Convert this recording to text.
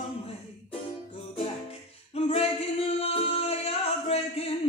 Way, go back. I'm breaking the law, you're breaking.